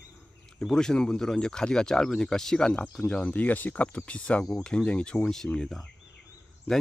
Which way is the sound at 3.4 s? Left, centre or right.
Left.